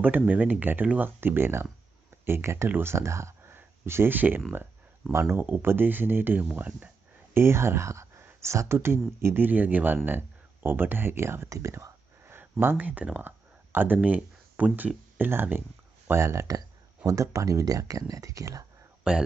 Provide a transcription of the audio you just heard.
ඔබට මෙවැනි ගැටලුවක් තිබේ නම් ඒ ගැටලුව සඳහා විශේෂයෙන්ම මනෝ උපදේශනයට යොමු වන්න. ඒ හරහා සතුටින් ඉදිරිය ගෙවන්න ඔබට හැකියාව තිබෙනවා. මං හිතනවා අද මේ පුංචි වෙලාවෙන් ඔයාලට හොඳ පණිවිඩයක් යන්න ඇති කියලා. ඔයාලා.